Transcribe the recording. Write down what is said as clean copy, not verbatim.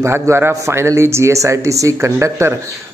વિભાગ દ્વારા finally GSRTC conductor.